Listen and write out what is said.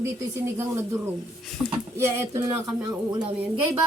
Dito yung sinigang na durog. Yeah, eto na lang kami ang uulamin. Gay ba?